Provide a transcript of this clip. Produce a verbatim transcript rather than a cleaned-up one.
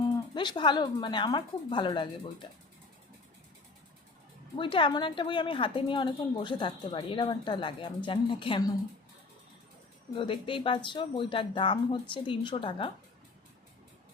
বেশ ভালো, মানে আমার খুব ভালো লাগে বইটা। বইটা এমন একটা বই আমি হাতে নিয়ে অনেকক্ষণ বসে থাকতে পারি, এরকম একটা লাগে, আমি জানি না কেন। তো দেখতেই পাচ্ছ বইটার দাম হচ্ছে তিনশো টাকা।